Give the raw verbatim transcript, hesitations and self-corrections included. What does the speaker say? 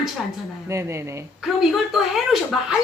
많지 않잖아요. 네네네. 그럼 이걸 또 해놓으셔 많이.